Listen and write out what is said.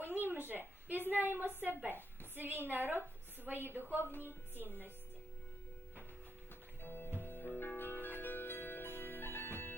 У нім же пізнаємо себе, свій народ, свої духовні цінності.